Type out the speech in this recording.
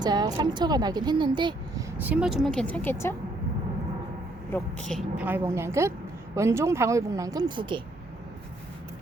상처가 나긴 했는데 심어주면 괜찮겠죠? 이렇게 방울복랑금, 원종 방울복랑금 2개.